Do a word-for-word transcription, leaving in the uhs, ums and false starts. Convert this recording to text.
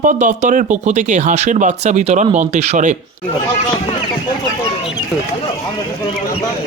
দপ্তরের পক্ষ থেকে হাঁসের বাচ্চা বিতরণ মন্তেশ্বরে।